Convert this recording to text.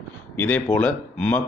இதேபோல.